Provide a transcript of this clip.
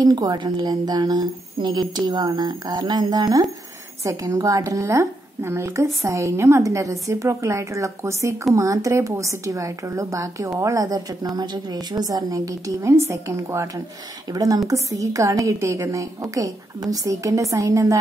Second ക്വാഡ്രന്റിൽ എന്താണ്? Negative ആണ്. കാരണം എന്താണ്? സെക്കൻഡ് ക്വാഡ്രന്റിൽ നമ്മൾക്ക് സൈനും അതിന്റെ റെസിപ്രോക്കൽ ആയിട്ടുള്ള കൊസിക്കും മാത്രമേ പോസിറ്റീവ് ആയിട്ടുള്ളൂ. ബാക്കി all other trigonometric ratios are negative in second quadrant. ഇവിടെ നമുക്ക് സീക്കാണ് കിട്ടിയേക്കുന്നത്. ഓക്കെ, അപ്പം സീക്കിന്റെ സൈൻ എന്താണ്?